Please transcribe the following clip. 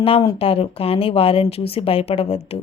ఉంటారు, కానీ వారిని చూసి భయపడవద్దు.